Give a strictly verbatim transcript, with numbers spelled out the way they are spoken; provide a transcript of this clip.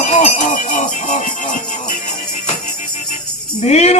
ನೀನು.